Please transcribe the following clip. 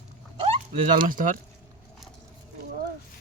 জাল মাছ ধর।